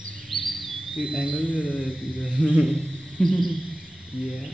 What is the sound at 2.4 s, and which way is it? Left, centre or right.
Speech, centre.